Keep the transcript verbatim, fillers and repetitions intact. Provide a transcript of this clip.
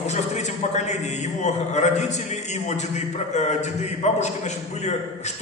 Уже в третьем поколении его родители и его деды, э, деды и бабушки, значит, были.